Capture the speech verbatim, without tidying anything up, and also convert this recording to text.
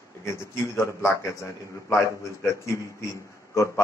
against the Kiwis or the Black Caps, and in reply to which the Kiwi team got back.